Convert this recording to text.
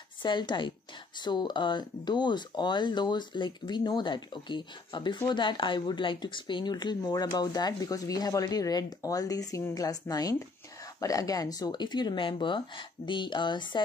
Cell type. So all those, like we know that, okay, before that I would like to explain you a little more about that, because we have already read all these things in class 9th. But again, so if you remember the cell